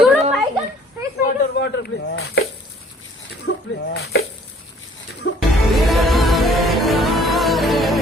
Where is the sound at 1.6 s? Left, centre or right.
Left.